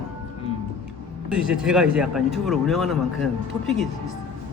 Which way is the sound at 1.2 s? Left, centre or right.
Centre.